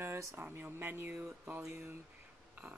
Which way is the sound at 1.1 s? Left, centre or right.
Right.